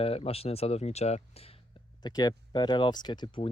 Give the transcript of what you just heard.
Maszyny sadownicze, takie PRL-owskie typu.